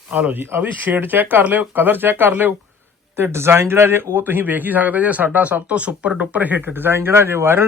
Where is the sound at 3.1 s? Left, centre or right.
Right.